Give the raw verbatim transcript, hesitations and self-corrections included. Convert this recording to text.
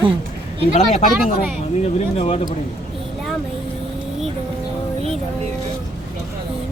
நீங்கள் பழமையாக படிப்பீங்க. நீங்கள் விரும்பின பாட்டு படிங்க. இளமை இதோ இதோ.